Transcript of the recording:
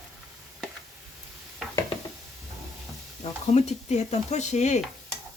거무튀튀 했던 톳이.